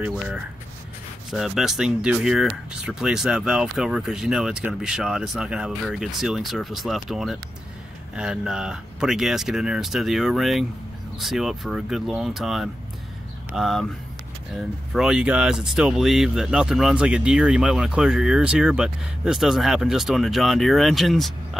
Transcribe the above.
Everywhere. So the best thing to do here, just replace that valve cover, because you know it's going to be shot. It's not going to have a very good sealing surface left on it. And put a gasket in there instead of the O-ring. It'll seal up for a good long time. And for all you guys that still believe that nothing runs like a Deere, you might want to close your ears here, but this doesn't happen just on the John Deere engines.